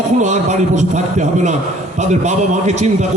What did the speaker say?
কখনো আর বাড়ি বসে থাকতে হবে না, তাদের বাবা মাকে চিন্তা।